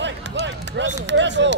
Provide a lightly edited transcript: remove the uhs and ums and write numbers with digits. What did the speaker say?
Wrestle, wrestle.